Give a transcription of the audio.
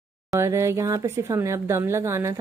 और यहाँ पे सिर्फ हमने अब दम लगाना था।